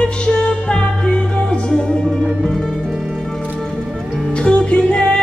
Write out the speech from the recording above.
Hübsche Papirosen, trockene.